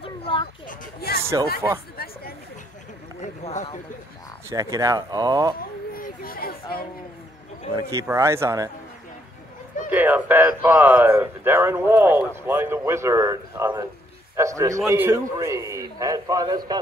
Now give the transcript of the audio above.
The rocket. So far. Check it out. Oh. I'm going to keep our eyes on it. Okay, on pad 5, Darren Wall is flying the Wizard on an Estes A3. Pad 5 has